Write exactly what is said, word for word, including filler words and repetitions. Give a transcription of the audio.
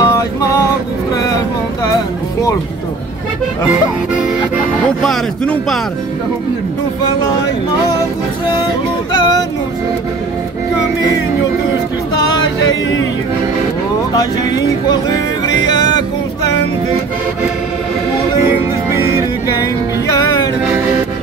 Mal dos transmontanos. Não paras, tu não paras. Não falais mal dos transmontanos, caminho dos que estás aí, estás aí com alegria constante, podendo vir quem vier.